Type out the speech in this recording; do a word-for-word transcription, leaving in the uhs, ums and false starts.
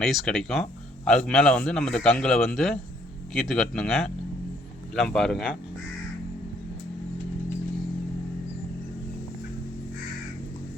Nice கிடைக்கும். அதுக்கு மேலே வந்து நம்ம இந்த கங்கில் வந்து கீற்று கட்டணுங்க. எல்லாம் பாருங்கள்.